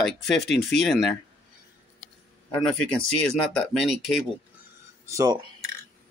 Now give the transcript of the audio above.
Like 15 feet in there. I don't know if you can see, it's not that many cable. So.